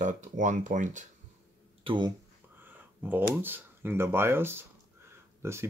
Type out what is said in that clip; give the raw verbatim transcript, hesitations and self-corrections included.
At one point two volts in the BIOS. The C